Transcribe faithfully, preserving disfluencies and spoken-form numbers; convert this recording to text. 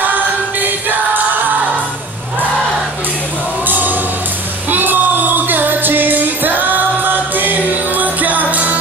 Di dalam hatimu, moga cinta makin mekar.